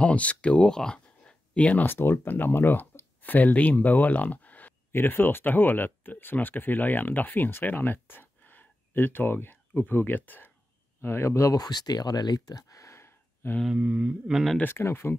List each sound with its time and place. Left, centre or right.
0.0 s speech: left
1.9 s speech: left
4.9 s speech: left
11.0 s speech: left
11.5 s speech: left
13.7 s mantra: right
14.3 s speech: centre
14.6 s speech: left